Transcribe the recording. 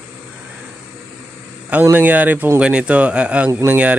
Ang nangyari pong ganito, ang nangyari.